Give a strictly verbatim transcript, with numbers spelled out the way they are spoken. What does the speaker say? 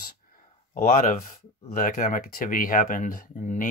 A lot of the economic activity happened in